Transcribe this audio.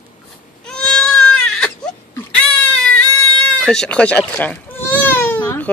ܚܘܫ، ܚܘܫ ܗܕܟܐ.